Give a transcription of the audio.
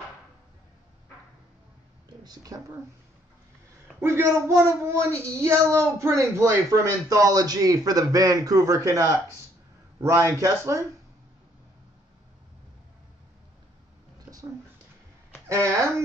Darcy Kuemper. We've got a 1-of-1 yellow printing plate from Anthology for the Vancouver Canucks, Ryan Kesler. And